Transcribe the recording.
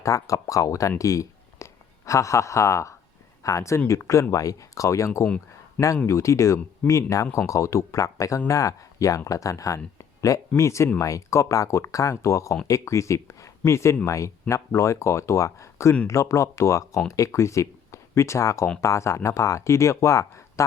ทะกับเขาทันที ฮ่าฮ่าฮ่าหานเซินหยุดเคลื่อนไหว เขายังคงนั่งอยู่ที่เดิม มีดน้ำของเขาถูกผลักไปข้างหน้าอย่างกระทันหัน และมีดเส้นไหมก็ปรากฏข้างตัวของเอ็กควิสิบมีดเส้นไหมนับร้อยก่อตัวขึ้นรอบๆตัวของเอ็กควิสิบวิชาของปราสาทนภาที่เรียกว่า